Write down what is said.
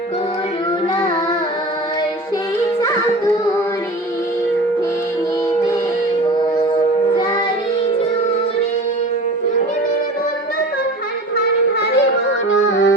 করুণার সেই চাতুরি ভেঙে দেব জারি জুড়ি, লোকেদের মন্দ কথার ধার ধারিব না।